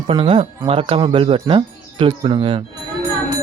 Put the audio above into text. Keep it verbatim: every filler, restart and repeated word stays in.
பண்ணுங்கள், மறக்காமல் பெல் பட்டனை கிளிக் பண்ணுங்கள்.